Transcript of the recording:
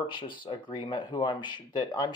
Purchase agreement, who I'm